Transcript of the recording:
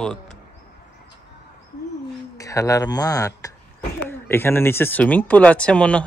খেলার মাঠ, এখানে নিচে সুইমিং পুল আছে মনে।